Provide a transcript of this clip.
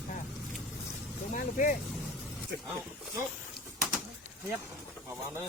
ลงมาลูกพี่ เอา เรียบ เอาวางเลย